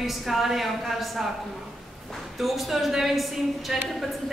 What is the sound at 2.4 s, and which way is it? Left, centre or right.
A woman's voice, centre.